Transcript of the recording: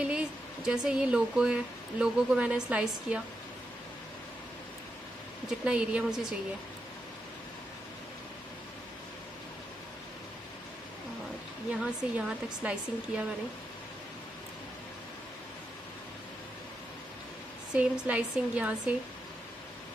लिए जैसे ये लोगो है, लोगो को मैंने स्लाइस किया जितना एरिया मुझे चाहिए, और यहाँ से यहाँ तक स्लाइसिंग किया मैंने। सेम स्लाइसिंग यहाँ से।